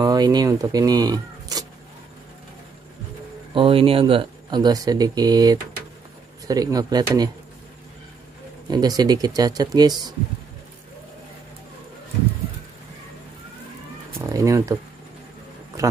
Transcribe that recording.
Oh, ini untuk ini. Oh, ini agak sedikit, sorry nggak kelihatan ya, agak sedikit cacat guys. Oh, ini untuk.